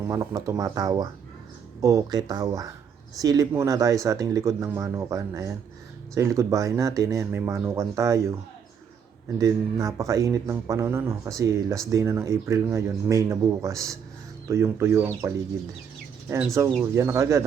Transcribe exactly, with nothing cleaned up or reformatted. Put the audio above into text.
Manok na tumatawa. Okay, tawa. Silip muna tayo sa ating likod ng manukan. Ayan. Sa yung likod bahay natin, ayan, may manukan tayo. And then, napakainit ng panahon, ano, kasi last day na ng April ngayon, May na bukas. Tuyong-tuyo ang paligid. Ayan, so yan na kagad.